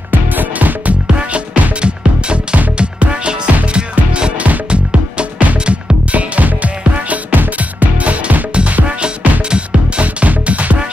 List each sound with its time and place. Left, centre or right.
0.1 s music: right
1.0 s music: right
10.0 s music: right